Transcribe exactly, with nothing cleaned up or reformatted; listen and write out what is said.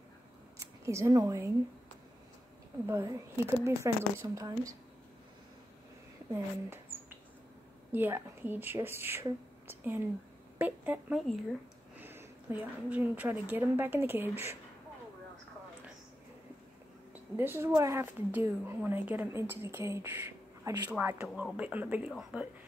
He's annoying, but he could be friendly sometimes. And yeah, he just chirped and bit at my ear. So yeah, I'm just gonna try to get him back in the cage. Ooh, that was close. This is what I have to do when I get him into the cage. I just lagged a little bit on the video, but.